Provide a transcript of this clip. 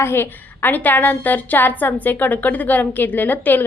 आहे आणि त्यानंतर 4 चमचे कडकडीत गरम केलेलं तेल.